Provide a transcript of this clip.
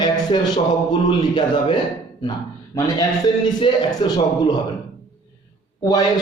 X এর সহগগুলো লেখা যাবে না, মানে এক্স এর নিচে এক্স এর সহগগুলো হবে না, ওয়াই এর।